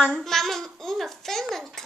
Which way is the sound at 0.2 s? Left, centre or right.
Centre.